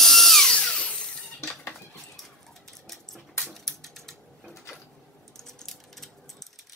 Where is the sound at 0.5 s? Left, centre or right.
Centre.